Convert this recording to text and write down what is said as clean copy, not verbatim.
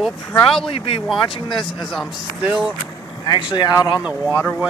We'll probably be watching this as I'm still actually out on the waterway.